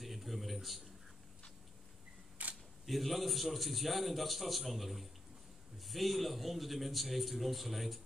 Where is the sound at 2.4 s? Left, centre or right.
Right.